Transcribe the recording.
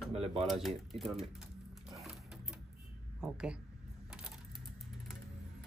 ಆಮೇಲೆ ಬಾಲಾಜಿ ಇದರಲ್ಲಿ. ಓಕೆ.